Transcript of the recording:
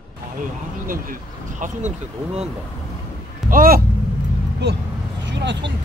아, 이거 하수 냄새 너무 난다. 아! 그 슈라 손.